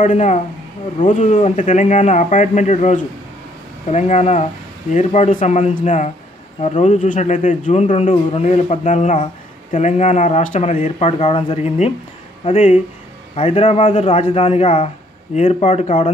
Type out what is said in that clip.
ఏర్పడిన రోజు అంటే తెలంగాణ అపాయింట్మెంట్ రోజు, తెలంగాణ ఏర్పాటుకు సంబంధించిన రోజు చూసినట్లయితే జూన్ 2, 2014న తెలంగాణ రాష్ట్రం అనేది ఏర్పాటు కావడం జరిగింది. అది హైదరాబాద్ రాజధానిగా ఏర్పాటు కావడం.